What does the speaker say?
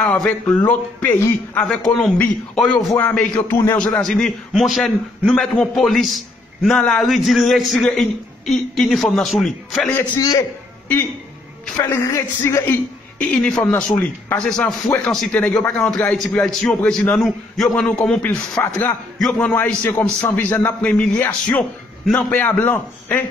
Avèk lòt peyi, avèk Kolonbi, ò yo voye Ameriken yo tounen Ozetazini, monchè, nou mèt yon polis nan lari di l retire inifòm nan sou li. Fè l retire, fè l retire inifòm nan sou li. Pase se an frekansite nèg yo pa ka antre Ayiti pou y al tiye yon prezidan nou, yo pran nou kòm yon pil fatra, yo pran nou Ayisyen kòm sanvizè, n ap pran imilyasyon nan peyi a blan. Hein?